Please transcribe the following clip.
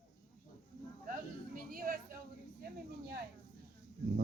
Кажуть, змінилася, говорю, всі ми міняємося.